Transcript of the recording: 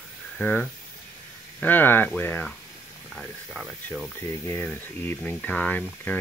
Huh? Alright, well, I just thought I'd show them to you again. It's evening time, kind